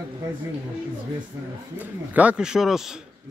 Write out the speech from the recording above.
Базилок, известная фирма. Как еще раз?